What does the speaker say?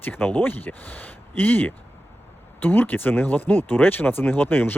Технології. І турки це не глотнуть, Туреччина це не глотне. Їм.